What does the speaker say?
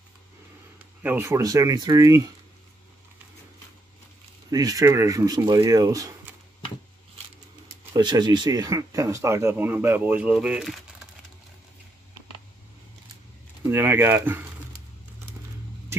That was for the 73. These distributors from somebody else. Which, as you see, kind of stocked up on them bad boys a little bit. And then I got